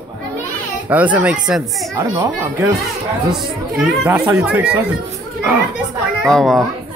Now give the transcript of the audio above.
That doesn't make sense. I don't know. I guess just that's how you take sausage. Oh wow.